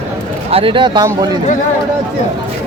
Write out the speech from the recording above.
আর এটা দাম বলিনি।